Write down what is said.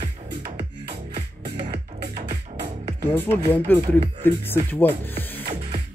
15 вольт, 2 ампера, 30 ватт.